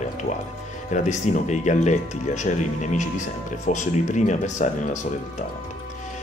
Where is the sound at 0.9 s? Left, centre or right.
Left.